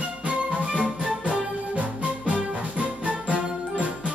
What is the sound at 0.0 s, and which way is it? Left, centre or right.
Music, right.